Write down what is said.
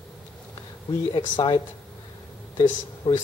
We excite this.